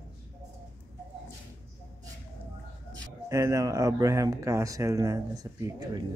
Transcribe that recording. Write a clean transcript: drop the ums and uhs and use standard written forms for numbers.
Ayan ang Abraham Castle na nasa picture niya.